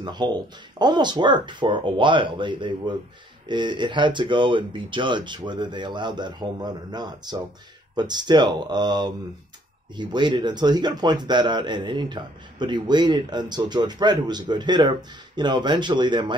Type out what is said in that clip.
In the hole. Almost worked for a while. It had to go and be judged whether they allowed that home run or not. So, but still, he waited until he could have pointed that out at any time. But he waited until George Brett, who was a good hitter, eventually there might